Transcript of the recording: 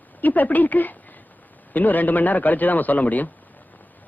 இப்ப எப்படி இருக்கு? இன்னும் 2 மணி நேரம் கழிச்சு தான் சொல்ல முடியும்.